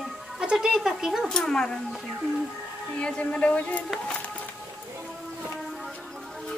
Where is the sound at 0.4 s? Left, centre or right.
Centre.